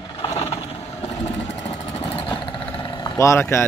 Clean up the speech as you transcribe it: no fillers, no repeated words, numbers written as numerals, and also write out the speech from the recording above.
بارك.